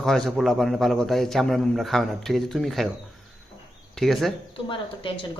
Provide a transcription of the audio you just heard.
খাওয়াইছো পোলা পানে ভালো কথা, এই চামড়া মামড়া খাও না, ঠিক আছে? তুমি খাইও, ঠিক আছে? তোমার অত টেনশন।